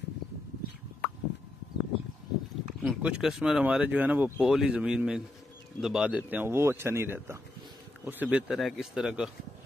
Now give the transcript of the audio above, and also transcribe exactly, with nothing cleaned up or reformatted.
कुछ कस्टमर हमारे जो है ना वो पोल ही ज़मीन में दबा देते हैं, वो अच्छा नहीं रहता। उससे बेहतर है कि इस तरह का।